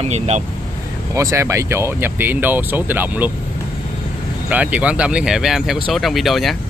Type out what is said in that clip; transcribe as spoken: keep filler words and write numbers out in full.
Nghìn đồng. Một con xe bảy chỗ nhập từ Indo, số tự động luôn. Rồi anh chị quan tâm liên hệ với em theo cái số trong video nhé.